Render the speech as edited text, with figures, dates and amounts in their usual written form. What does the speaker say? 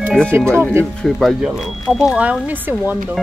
Yes, Get two of you buy yellow. Oh, but I only see one though.